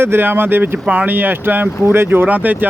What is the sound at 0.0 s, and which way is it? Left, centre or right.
Speech, right.